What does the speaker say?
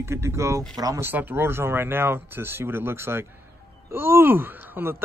Good to go. But I'm gonna slap the rotors on right now to see what it looks like. Ooh, on the